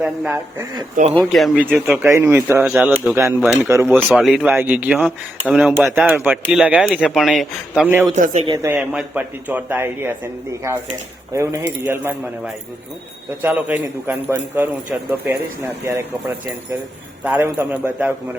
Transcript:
ખતરનાક. તો હું કેમ બીજું તો કઈ નહીં મિત્રો, ચાલો દુકાન બંધ કરું. બહુ સોલિડ વાગી ગયો હો. તમને હું બતાવે, પટ્ટી લગાવેલી છે, પણ એ તમને એવું થશે કે તો એમ જ પટ્ટી ચોરતા આઈડી હશે ને દેખાવશે, એવું નહીં, રિયલમાં જ મને વાગ્યું હતું. તો ચાલો કંઈ નહીં, દુકાન બંધ કરું, ચડ્ડો પહેરીશ ને અત્યારે કપડાં ચેન્જ કરીશ, તારે હું તમને બતાવું કે મને.